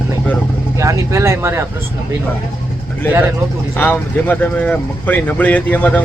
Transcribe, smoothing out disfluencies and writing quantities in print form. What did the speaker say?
નહીં. કે આની પહેલાંય મારે આ પ્રશ્ન બન્યો છે. એટલે ત્યારે નહોતું રિઝલ્ટ. આમ જેમાં તમે મગફળી નબળી હતી એમાં તમે.